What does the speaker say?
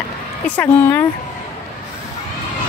Cái sân á.